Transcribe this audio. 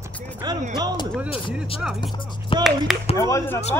Adam Cole. What is it? He just fell. He just fell. Bro, he just That wasn't a foul.